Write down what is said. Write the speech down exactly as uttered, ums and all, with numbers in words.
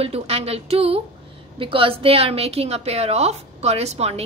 To angle two because they are making a pair of corresponding.